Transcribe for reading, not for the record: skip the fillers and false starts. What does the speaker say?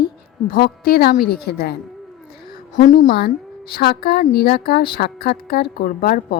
ভক্তের আমি রেখে দেন। হনুমান সাকার নিরাকার সাক্ষাৎকার করবার পর।